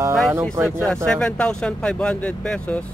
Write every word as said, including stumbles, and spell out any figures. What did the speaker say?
Anong price Price is at niya uh, seven thousand five hundred pesos.